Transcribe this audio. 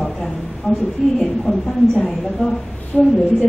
กัน ความสุขที่เห็นคนตั้งใจแล้วก็ช่วยเหลือที่จะ